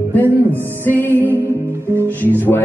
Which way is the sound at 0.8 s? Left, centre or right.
Left.